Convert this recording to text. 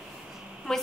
Мы